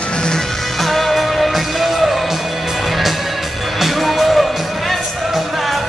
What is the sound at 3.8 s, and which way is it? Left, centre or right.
Music, centre.